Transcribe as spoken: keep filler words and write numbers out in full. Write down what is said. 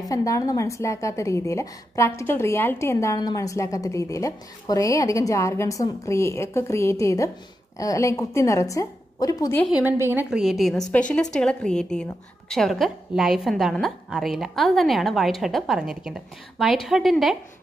എന്താണെന്ന് മനസ്സിലാക്കാത്ത രീതിയിൽ, പ്രാക്ടിക്കൽ റിയാലിറ്റി എന്താണെന്ന് മനസ്സിലാക്കാത്ത രീതിയിൽ കുറേ അധികം ജാർഗൺസും ക്രിയേ ഒക്കെ ക്രിയേറ്റ് ചെയ്ത് അല്ലെങ്കിൽ കുത്തി നിറച്ച് ഒരു പുതിയ ഹ്യൂമൻ ബീയിങ്ങിനെ ക്രിയേറ്റ് ചെയ്യുന്നു, സ്പെഷ്യലിസ്റ്റുകളെ ക്രിയേറ്റ് ചെയ്യുന്നു. പക്ഷെ അവർക്ക് ലൈഫ് എന്താണെന്ന് അറിയില്ല. അത് തന്നെയാണ് വൈറ്റ് ഹെഡ് പറഞ്ഞിരിക്കുന്നത്. വൈറ്റ് ഹെഡിന്റെ